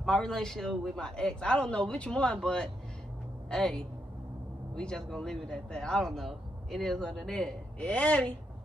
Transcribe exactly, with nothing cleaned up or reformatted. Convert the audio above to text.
My relationship with my ex. I don't know which one, but hey, we just gonna leave it at that. I don't know. It is what it is. Yeah.